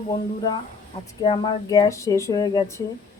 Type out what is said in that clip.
বন্ধুরা, আজকে আমার গ্যাস শেষ হয়ে গেছে।